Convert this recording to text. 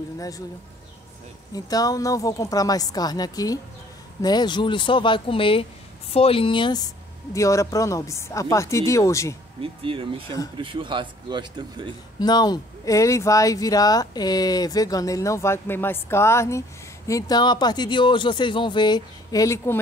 Né, Júlio? Então, não vou comprar mais carne aqui, né? Júlio só vai comer folhinhas de Ora Pronobis a partir de hoje. Mentira, me chamo pro churrasco, gosto também. Não, ele vai virar vegano, ele não vai comer mais carne. Então, a partir de hoje, vocês vão ver ele comendo.